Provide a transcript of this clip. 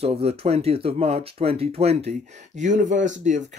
Of the 20th of March 2020, University of